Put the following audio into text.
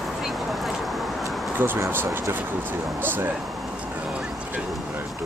Because we have such difficulty on set, particularly when we're outdoors.